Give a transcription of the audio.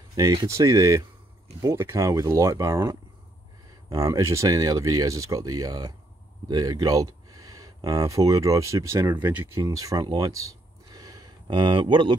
Now you can see there, I bought the car with a light bar on it. As you've seen in the other videos, it's got the good old four-wheel drive Supacentre Adventure Kings front lights. What it looks